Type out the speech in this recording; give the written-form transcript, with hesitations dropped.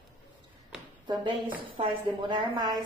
Também isso faz demorar mais.